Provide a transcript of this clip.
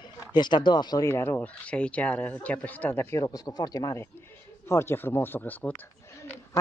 Este a doua florire a rol și aici iară începe și trandafirul, a crescut foarte mare, foarte frumos a crescut.